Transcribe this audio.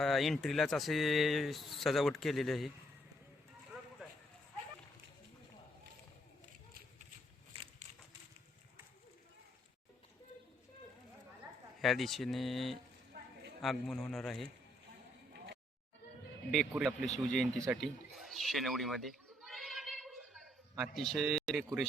एंट्रीलाच असे सजावट केलेली आहे. ह्या दिशेने आगमन होणार आहे. डेकोरेट आपल्या शिवजयंतीसाठी शेनवडीमध्ये अतिशय डेकोरेशन.